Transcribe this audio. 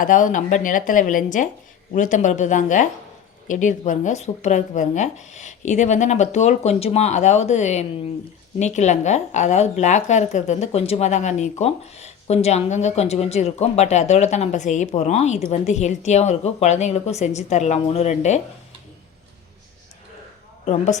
அதாவது நம்ம நிலத்தில் விளைஞ்ச உளுத்தம்பருப்பு தாங்க. எப்படி இருக்குது பாருங்கள், சூப்பராக இருக்குது பாருங்கள். இதை வந்து நம்ம தோல் கொஞ்சமாக, அதாவது நீக்கலாங்க. அதாவது பிளாக்காக இருக்கிறது வந்து கொஞ்சமாக தாங்க நீக்கும். கொஞ்சம் அங்கங்கே கொஞ்சம் கொஞ்சம் இருக்கும். பட் அதோடு தான் நம்ம செய்ய போகிறோம். இது வந்து ஹெல்த்தியாகவும் இருக்கும், குழந்தைங்களுக்கும் செஞ்சு தரலாம். 1 2 ரொம்ப.